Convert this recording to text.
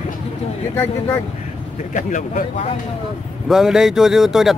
Tiết canh lòng lợn. Vâng, đây tôi đặt.